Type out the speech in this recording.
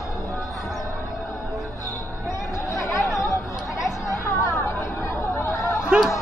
ถ่ายได้เนอะถ่ายได้ใช่ไหมคะ